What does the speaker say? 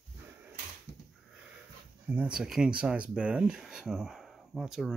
And that's a king-size bed, so lots of room.